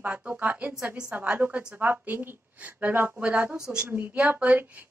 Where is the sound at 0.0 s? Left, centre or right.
Centre.